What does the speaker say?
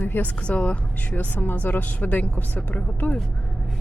Я сказала, що я сама зараз швиденько все приготую.